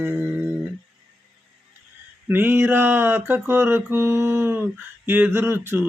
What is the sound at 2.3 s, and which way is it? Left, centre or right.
Mantra, right.